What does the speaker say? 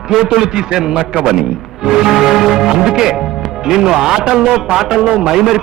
గోతులు తీసే నక్కవని. అందుకే నిన్ను ఆటల్లో పాటల్లో మైమరి.